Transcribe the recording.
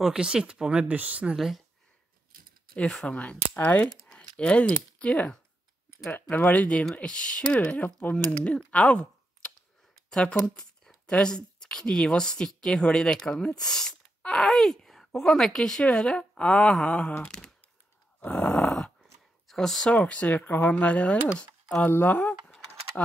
Får ikke sitte på med bussen heller. Uff a meg. Nei, jeg vil ikke. Hva er det du driver med? Jeg kjører opp på munnen din. Au! Tar jeg kniv og stikker hull i dekka mitt. Nei! Nå kan jeg ikke kjøre. Aha. Ah. Skal saksøke han der, altså. Allah.